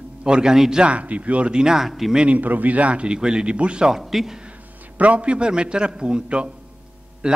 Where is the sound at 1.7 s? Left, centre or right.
Centre.